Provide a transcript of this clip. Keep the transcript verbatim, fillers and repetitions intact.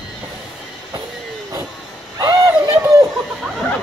Ah, nyapu.